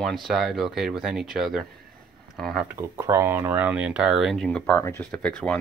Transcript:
One side located within each other. I don't have to go crawling around the entire engine compartment just to fix one.